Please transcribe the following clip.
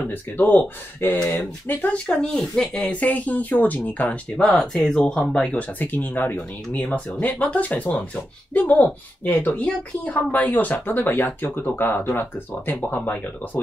んですけど、で、確かにね、製品表示に関しては製造販売業者責任があるように見えますよね。まあ確かにそうなんですよ。でも、医薬品販売業者、例えば薬局とかドラッグストア、店舗販売業とかそう